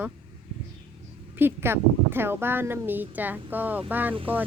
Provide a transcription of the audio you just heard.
ะ ผิดกับแถวบ้านนะมีจ้ะก็บ้านก็